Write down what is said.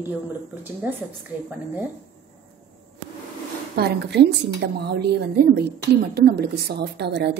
Video உங்களுக்கு பிடிச்சிருந்தா subscribe பண்ணுங்கள். பாருங்கள் ஃப்ரெண்ட்ஸ், இந்த மாவுலேயே வந்து நம்ம இட்லி மட்டும் நம்மளுக்கு சாஃப்டாக வராது.